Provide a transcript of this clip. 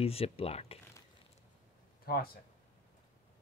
Ziploc. Toss it.